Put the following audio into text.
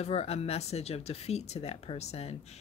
A message of defeat to that person.